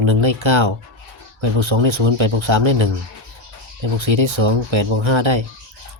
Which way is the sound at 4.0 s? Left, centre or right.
Right.